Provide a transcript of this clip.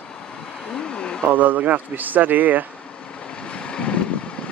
Although they're going to have to be steady here.